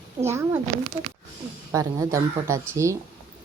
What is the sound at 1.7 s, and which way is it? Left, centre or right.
Speech, centre.